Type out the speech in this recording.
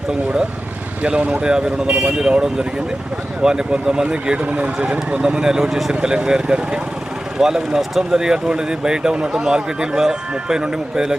మొత్తం కూడా ఇలా 150-200 మంది రావడం జరిగింది. వారిని కొంతమంది గేటు ముందు ఉంచేసారు, కొంతమంది అలౌ చేశారు కలెక్టర్ గారికి. వాళ్ళకు నష్టం జరిగేటువంటిది బయట ఉన్నట్టు మార్కెట్ 30 నుండి 35 లక్షలు.